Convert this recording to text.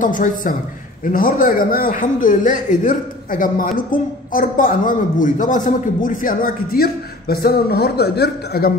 شوية سمك. النهارده يا جماعة الحمد لله قدرت اجمع لكم أربع أنواع من البوري. طبعا سمك البوري فيه أنواع كتير، بس أنا النهارده قدرت اجمع.